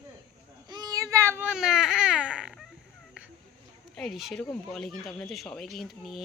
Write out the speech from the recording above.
নিয়ে যাবো না। এই ঋষি এরকম বলে, কিন্তু আপনাদের সবাইকে কিন্তু নিয়ে।